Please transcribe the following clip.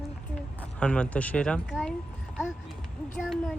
Hanumantha Shriram. German.